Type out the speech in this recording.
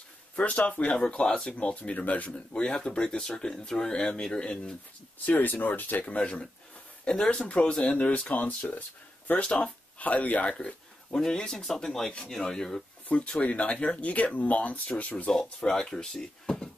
First off, we have our classic multimeter measurement, where you have to break the circuit and throw your ammeter in series in order to take a measurement. And there are some pros and there is cons to this. First off, highly accurate. When you're using something like, you know, your Fluke 289 here, you get monstrous results for accuracy.